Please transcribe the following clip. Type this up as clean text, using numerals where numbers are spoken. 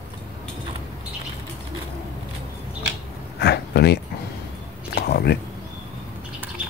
อ่ะตัวนี้ ขอบนี้